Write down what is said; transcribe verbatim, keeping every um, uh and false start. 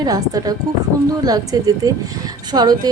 রাস্তাটা খুব সুন্দর লাগছে যেতে। শরতে।